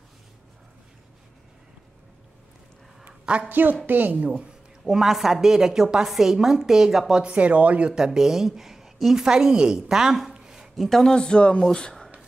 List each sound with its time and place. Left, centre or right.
3.4 s a woman's voice: right
4.8 s a woman's voice: centre
7.2 s speech: right
7.9 s a woman's voice: centre
10.3 s a sound: centre
10.9 s speech: centre
11.1 s speech: centre